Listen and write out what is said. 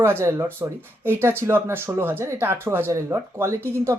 হাজারের লট, সরি, এইটা ছিল আপনার 16,000, এটা 18,000-এর লট। কোয়ালিটি কিন্তু।